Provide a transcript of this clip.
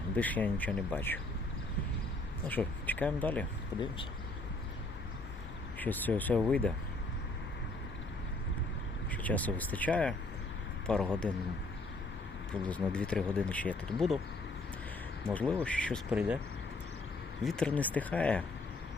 Більше я нічого не бачу. Ну що, чекаємо далі, подивимося. Що з цього всього вийде. Що часу вистачає. Пару годин, приблизно 2-3 години ще я тут буду. Можливо, що щось прийде. Вітер не стихає.